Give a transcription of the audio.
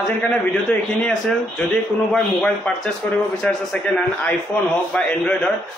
আজিৰ কাৰণে ভিডিঅ'টো এইখিনিয়ে আছিল। যদি কোনোবাই মোবাইল পাৰচেছ কৰিব বিচাৰিছে second hand, iPhone হওক বা এণ্ড্ৰইড হওক।